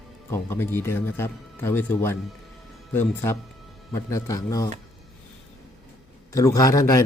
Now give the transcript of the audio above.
กล่องกำมะหยี่เดิมนะครับท้าวเวสสุวรรณ เพิ่มทรัพย์วัดหน้าต่างนอก ถ้าลูกค้าท่านใด